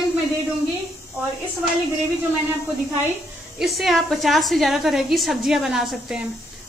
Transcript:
मैं दे दूंगी। और इस वाली ग्रेवी जो मैंने आपको दिखाई, इससे आप 50 से ज़्यादा तरह की सब्जियां बना सकते हैं।